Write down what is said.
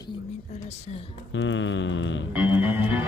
Filmin arası.